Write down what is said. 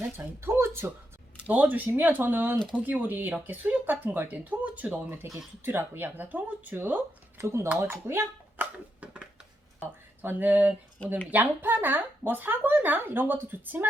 저희 통후추 넣어주시면, 저는 고기 요리 이렇게 수육 같은 걸 땐 통후추 넣으면 되게 좋더라고요. 그래서 통후추 조금 넣어주고요. 저는 오늘 양파나 뭐 사과나 이런 것도 좋지만